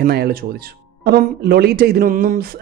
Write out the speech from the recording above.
എന്ന് അയാൾ ചോദിച്ചു. അപ്പം ലൊളീറ്റ ഇതിനൊന്നും